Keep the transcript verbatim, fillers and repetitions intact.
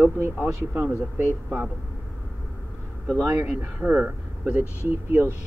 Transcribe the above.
Openly, all she found was a faith bobble. The liar in her was that she feels.